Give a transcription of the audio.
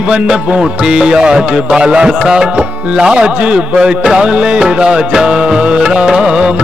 जीवन बूटी आज बालासा, लाज बचा ले राजा राम।